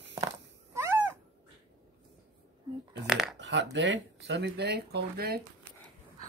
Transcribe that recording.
Is it hot day, sunny day, cold day?